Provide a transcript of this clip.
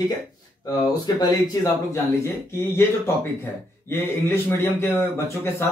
ठीक है, उसके पहले एक चीज आप लोग जान लीजिए कि ये जो टॉपिक है ये इंग्लिश मीडियम के बच्चों के साथ।